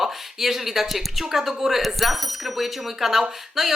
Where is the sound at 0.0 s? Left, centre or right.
Centre.